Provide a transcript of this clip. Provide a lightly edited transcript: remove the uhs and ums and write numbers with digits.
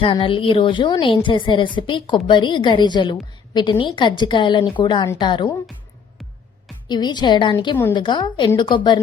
Channel. ఈరోజు నేను చేసే రెసిపీ కొబ్బరి గరిజలు. వీటిని కజ్జికాయలని కూడా అంటారు. ఇవి చేయడానికి ముందుగా ఎండు కొబ్బరి.